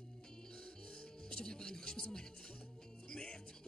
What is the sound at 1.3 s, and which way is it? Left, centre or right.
Music, centre.